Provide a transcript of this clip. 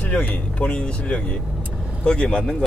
본인 실력이 거기에 맞는가?